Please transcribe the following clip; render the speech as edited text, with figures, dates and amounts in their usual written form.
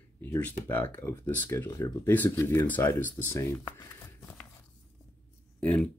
Here's the back of this schedule here, but basically the inside is the same. And